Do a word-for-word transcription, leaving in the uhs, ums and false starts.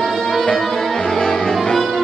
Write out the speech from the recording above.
(no speech)